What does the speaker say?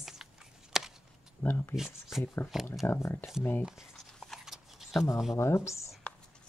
Little pieces of paper folded over to make some envelopes.